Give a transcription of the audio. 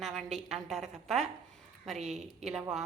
అంటారు తప్ప మరి ఇలా.